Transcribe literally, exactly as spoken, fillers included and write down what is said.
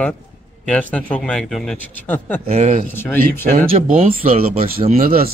Gerçekten çok merak ediyorum ne çıkacağını. Evet. İçime iyi bir şeyler. Önce bonuslarla başlayalım. Ne dersin?